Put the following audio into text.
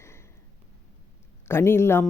கனி இல்லாமல்.